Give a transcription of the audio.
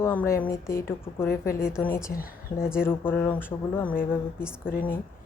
আমরা এমনিতেই টুকরো করে ফেলি, তো নিচের লেজের উপরের অংশগুলো আমরা এভাবে পিস করে নিই।